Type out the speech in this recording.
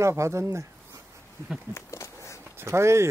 하나 받았네. 가이.